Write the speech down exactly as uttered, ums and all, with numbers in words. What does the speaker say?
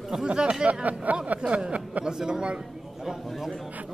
Vous avez un grand cœur. Bah, c'est normal.